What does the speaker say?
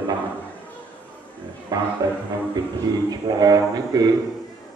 បានតែក្នុងពិធីឆ្លងនេះគឺ។